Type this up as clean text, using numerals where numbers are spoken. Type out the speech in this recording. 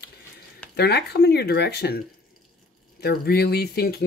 They're not coming your direction. They're really thinking.